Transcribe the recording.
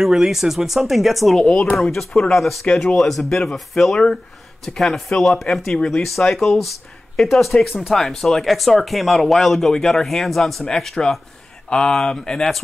Releases. When something gets a little older and we just put it on the schedule as a bit of a filler to kind of fill up empty release cycles, it does take some time. So like XR came out a while ago, we got our hands on some extra, and that's